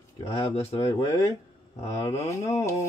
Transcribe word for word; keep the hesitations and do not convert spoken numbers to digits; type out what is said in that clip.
Do I have this the right way? I don't know.